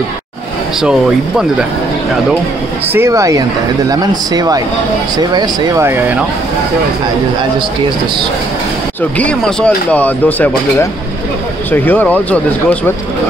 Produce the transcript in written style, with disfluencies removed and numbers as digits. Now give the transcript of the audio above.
So ಇದು ಬಂದಿದೆ, ಅದು ಸೇವಾಯಿ ಅಂತ. ಇದು ಲೆಮನ್ ಸೇವಾಯಿ, ಸೇವಾಯ ಸೇವಾಯ ಏನೋ. I just taste this. So ghee masala dosa ಬಂದಿದೆ. So here also this goes with.